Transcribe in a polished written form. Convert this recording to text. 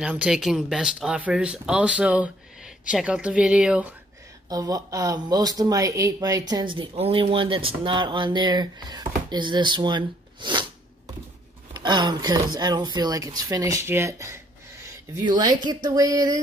I'm taking best offers. Also, check out the video of most of my 8x10s. The only one that's not on there is this one, because I don't feel like it's finished yet. If you like it the way it